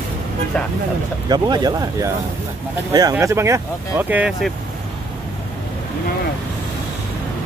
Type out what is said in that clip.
Bisa. Gabung aja lah ya. Ya, makasih Bang ya. Oke, sip.